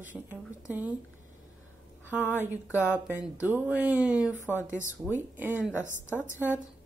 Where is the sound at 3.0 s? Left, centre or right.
Centre.